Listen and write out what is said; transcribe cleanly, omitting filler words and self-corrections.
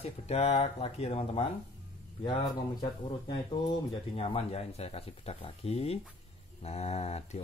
Kasih bedak lagi ya teman-teman, biar memijat urutnya itu menjadi nyaman ya. Ini saya kasih bedak lagi. Nah, di